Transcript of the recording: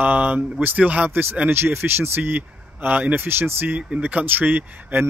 We still have this energy efficiency, inefficiency in the country, and